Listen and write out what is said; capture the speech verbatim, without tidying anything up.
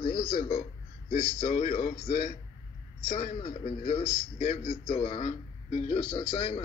Years ago, the story of the Sinai, when Jesus gave the Torah to Jews on Sinai.